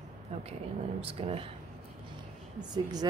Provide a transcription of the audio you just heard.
Okay, and then I'm just gonna zigzag.